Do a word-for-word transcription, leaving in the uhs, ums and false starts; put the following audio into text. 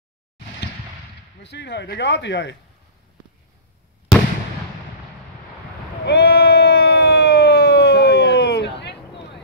We zien hij, daar gaat hij. Hij. Oh!